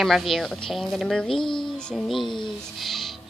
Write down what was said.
Camera view. Okay, I'm gonna move these and these.